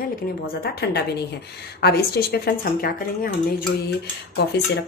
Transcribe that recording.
है, लेकिन ये बहुत ज़्यादा ठंडा भी नहीं है। अब इस स्टेज पे फ्रेंड्स हम क्या करेंगे, हमने जो ये कॉफ़ी सिरप